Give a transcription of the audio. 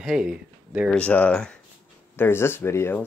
Hey, there's this video.